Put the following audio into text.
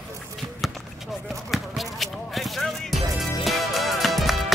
Hey, Charlie.